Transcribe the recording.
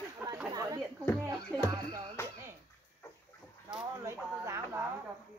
Gọi điện không nghe. Bà cho điện ấy. Nó lấy cho cô giáo nó.